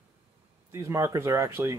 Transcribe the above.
These markers are actually